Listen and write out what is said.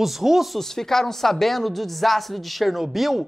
Os russos ficaram sabendo do desastre de Chernobyl.